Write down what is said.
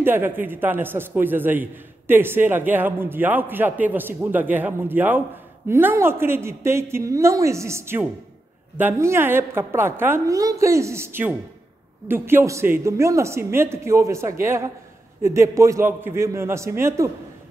Deve acreditar nessas coisas aí. Terceira Guerra Mundial, que já teve a Segunda Guerra Mundial, não acreditei que não existiu. Da minha época para cá, nunca existiu. Do que eu sei, do meu nascimento que houve essa guerra, depois logo que veio o meu nascimento.